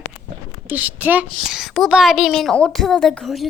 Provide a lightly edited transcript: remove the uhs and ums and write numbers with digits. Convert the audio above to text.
İşte bu Barbie'min ortada da gördüğünüz.